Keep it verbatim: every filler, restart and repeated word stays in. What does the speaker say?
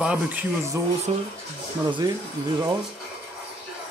Barbecue-Soße. Mal das sehen? Wie sieht das aus?